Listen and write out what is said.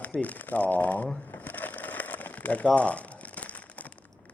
สิก2แล้วก็